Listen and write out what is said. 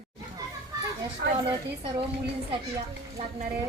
या स्टॉलवरती सर्व मुलींसाठी लागणारे.